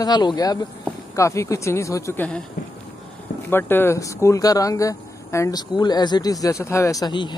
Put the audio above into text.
साल हो गया, अब काफ़ी कुछ चेंजेस हो चुके हैं, बट स्कूल का रंग and school as it is जैसा था वैसा ही है।